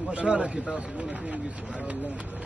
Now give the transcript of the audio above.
خوشحاله کې تاسو.